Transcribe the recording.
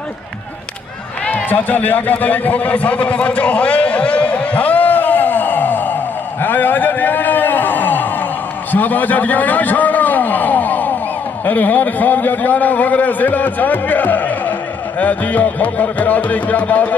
चाचा लियाकत अली खोखर साहब तवज्जो है। हाँ आया जटियाना, शाबाश जटियाना, शाबाश। रुहान खान जटियाना वगैरह जिला झंग है जी। और खोखर बिरादरी क्या बात।